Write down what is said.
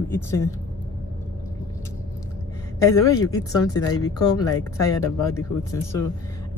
Eating. There's a way you eat something and you become like tired about the whole thing. So.